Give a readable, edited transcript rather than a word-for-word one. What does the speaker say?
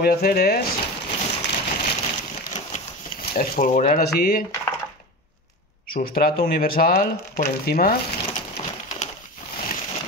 Voy a hacer es espolvorear así sustrato universal por encima.